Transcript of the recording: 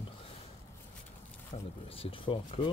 Calibrated 4 core.